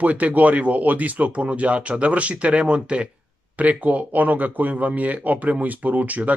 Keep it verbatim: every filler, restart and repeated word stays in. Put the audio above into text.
Kupujete gorivo od istog ponuđača, da vršite remonte preko onoga koji vam je opremu isporučio.